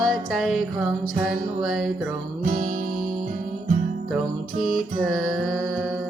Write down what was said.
ใจของฉันไว้ตรงนี้ ตรงที่เธอ